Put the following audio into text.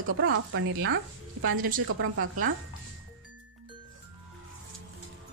அதுக்கப்புறம் ஆஃப் பண்ணிடலாம். இப்போ 5 நிமிஷத்துக்கு அப்புறம் பார்க்கலாம்.